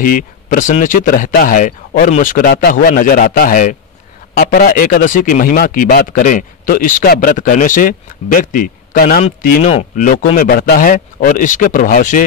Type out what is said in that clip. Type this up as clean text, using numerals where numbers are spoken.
ही प्रसन्नचित्त रहता है और मुस्कुराता हुआ नजर आता है। अपरा एकादशी की महिमा की बात करें तो इसका व्रत करने से व्यक्ति का नाम तीनों लोकों में बढ़ता है और इसके प्रभाव से।